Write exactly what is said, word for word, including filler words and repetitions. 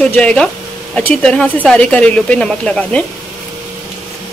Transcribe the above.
हो जाएगा। अच्छी तरह से सारे करेलों पे नमक लगा दें।